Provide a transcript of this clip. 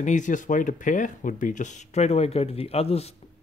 And easiest way to pair would be just straight away go to the others.